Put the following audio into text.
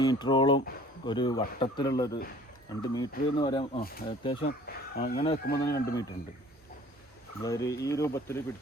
മീറ്ററോളം ഒരു വട്ടത്തിലുള്ളൊരു 2 മീറ്റർ എന്ന് പറയാം. അത്യാവശ്യം അങ്ങനെ വെക്കുമ്പോൾ തന്നെ 2 മീറ്റർ ഉണ്ട്. നമ്മളൊരു ഈ രൂപത്തിൽ.